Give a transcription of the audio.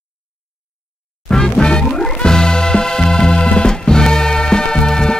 (no speech)